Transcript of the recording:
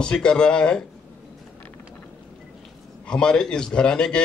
कर रहा है। हमारे इस घराने के।